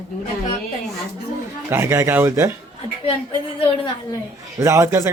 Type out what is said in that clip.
काय काय काय बोलतोय? आता गणपती सोडून आलोय. तुझा आवाज कसा?